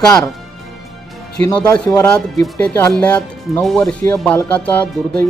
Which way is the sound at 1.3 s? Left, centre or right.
Centre.